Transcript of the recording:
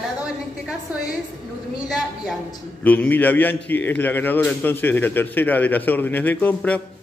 Ganador en este caso es Ludmila Bianchi. Ludmila Bianchi es la ganadora entonces de la tercera de las órdenes de compra.